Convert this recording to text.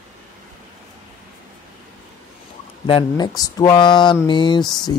Then next one is